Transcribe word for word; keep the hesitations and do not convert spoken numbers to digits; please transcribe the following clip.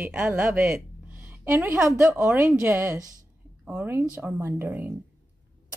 I love it. And we have the oranges. Orange or mandarin?